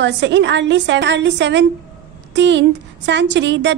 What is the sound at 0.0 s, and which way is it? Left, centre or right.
A woman's voice, right.